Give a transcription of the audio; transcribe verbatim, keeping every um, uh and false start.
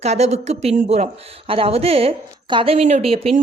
கதவுக்கு பின்புறம், அதாவது கதவினுடைய பின்.